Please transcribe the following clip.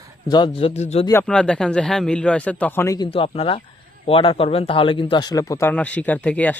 যদি আপনারা দেখেন যে হ্যাঁ মিল রয়েছে, তখনই কিন্তু আপনারা অর্ডার করবেন, তাহলে কিন্তু আসলে প্রতারণার শিকার থেকে।